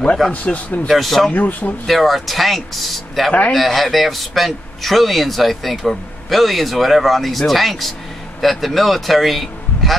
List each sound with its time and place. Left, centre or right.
0.3 s a man's voice: left
0.8 s a man's voice: centre
1.3 s speech: left
1.9 s a man's voice: centre